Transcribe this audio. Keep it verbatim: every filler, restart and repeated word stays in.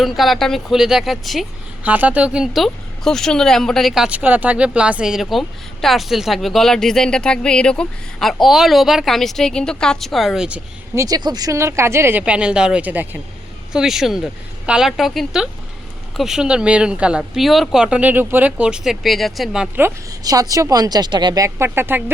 Maroon কালারটা আমি খুলে দেখাচ্ছি। হাতাতেও কিন্তু খুব সুন্দর এমব্রয়ডারি কাজ করা থাকবে, প্লাস এইরকম টার্সেল থাকবে, গলার ডিজাইনটা থাকবে এরকম। আর অল ওভার কামিজটাই কিন্তু কাজ করা রয়েছে। নিচে খুব সুন্দর কাজের এই যে প্যানেল দেওয়া রয়েছে, দেখেন খুবই সুন্দর। কালারটাও কিন্তু খুব সুন্দর maroon colour, pure কটনের উপরে কোট সেট পেয়ে যাচ্ছেন মাত্র সাতশো পঞ্চাশ টাকায়। ব্যাকপার্টটা থাকবে।